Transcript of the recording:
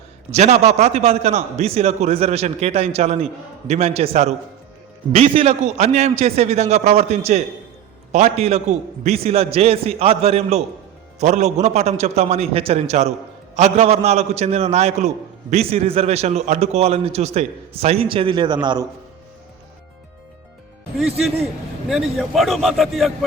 జనాభా ప్రాతిపదికన బీసీలకు రిజర్వేషన్ కేటాయించాలని డిమాండ్ చేశారు. బీసీలకు అన్యాయం చేసే విధంగా ప్రవర్తించే పార్టీలకు బీసీల జేఏసీ ఆధ్వర్యంలో త్వరలో గుణపాఠం చెప్తామని హెచ్చరించారు. అగ్రవర్ణాలకు చెందిన నాయకులు బీసీ రిజర్వేషన్లు అడ్డుకోవాలని చూస్తే సహించేది లేదన్నారు. బీసీని నేను ఎవడు మద్దతు.